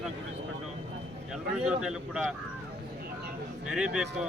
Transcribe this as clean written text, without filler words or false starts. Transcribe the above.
ಗುಡಿಸ್ಕೊಂಡು ಎಲ್ಲರ ಜೊತೆಯಲ್ಲೂ ಕೂಡ ಬೆರಿಬೇಕು.